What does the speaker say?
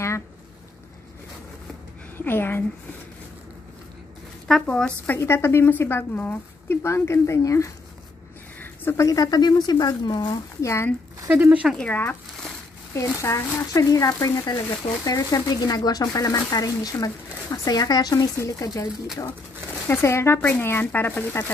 Ayan. Tapos, pag itatabi mo si bag mo, diba ang ganda niya? So, pag itatabi mo si bag mo, yan, pwede mo siyang i-wrap. Ayan siya. Actually, wrapper niya talaga to. Pero, syempre, ginagawa siyang palaman para hindi siya mag-aksaya. Kaya siya may silica gel dito. Kasi, wrapper niya yan para pag itatabi.